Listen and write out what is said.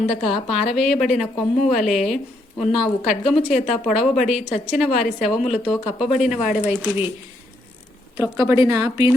పొందక పారవేయబడిన కొమ్ము వలె ఉన్నావు. ఖడ్గము చేత పొడవబడి చచ్చిన వారి శవములతో కప్పబడిన వాడివైతివి. త్రొక్కబడిన పీను.